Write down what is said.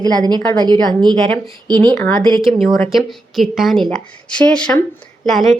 അതിനേക്കാൾ വലിയൊരു അംഗീകാരം ഇനി ആദിലയ്ക്കും നൂറയ്ക്കും കിട്ടാനില്ല. ശേഷം ലാലേട്ടൻ.